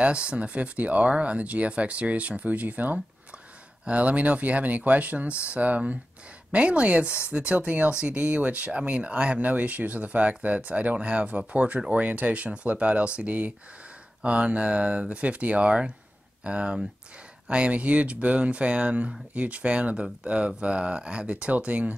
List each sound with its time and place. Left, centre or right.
0.0 s speech: centre